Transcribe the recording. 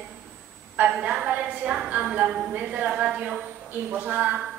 Patirà en València amb l'augment de la ràtio imposada.